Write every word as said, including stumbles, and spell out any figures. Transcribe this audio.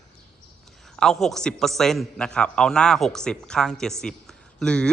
เอา หกสิบเปอร์เซ็นต์นะครับ เอาหน้า หกสิบ ข้าง เจ็ดสิบ หรือ